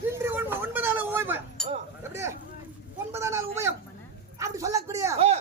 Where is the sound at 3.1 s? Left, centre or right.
Centre.